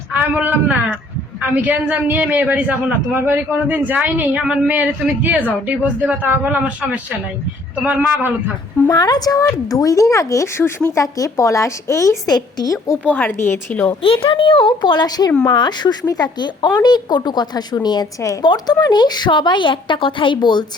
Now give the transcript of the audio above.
আমি বললাম না, আমি গ্যাঞ্জাম নিয়ে মেয়ে বাড়ি যাবো না, তোমার বাড়ি কোনোদিন যাইনি, আমার মেয়ের তুমি দিয়ে যাও, ডিভোর্স দেবা তা বলো, আমার সমস্যা নাই, তোমার মা ভালো থাক। মারা যাওয়ার 2 দিন আগে সুস্মিতাকে পলাশ এই সেটটি উপহার দিয়েছিল। এটা নিয়েও পলাশের মা সুস্মিতাকে অনেক কটু কথা শুনিয়েছে। বর্তমানে সবাই একটা কথাই বলছে।